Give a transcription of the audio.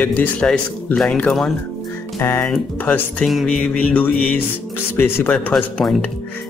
This slice line command, and first thing we will do is specify first point.